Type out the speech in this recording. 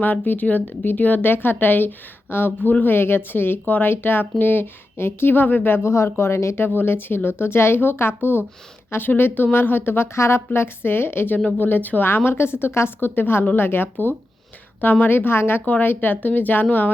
আমার video video দেখাটাই ভুল হয়ে গেছে, এই কড়াইটা আপনি কিভাবে ব্যবহার করেন এটা বলেছিল। তো যাই হোক আপু, আসলে তোমার হয়তো বা খারাপ লাগছে এই জন্য বলেছো। আমার কাছে তো কাজ করতে ভালো লাগে আপু। তো আমার এই ভাঙা কড়াইটা তুমি জানো।